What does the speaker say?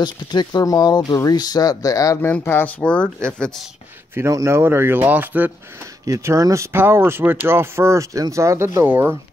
This particular model, to reset the admin password, if you don't know it or you lost it, you turn this power switch off first inside the door.